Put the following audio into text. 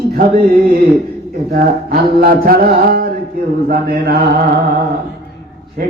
খাবে এটা আল্লাহ ছাড়া আর কেউ জানে না।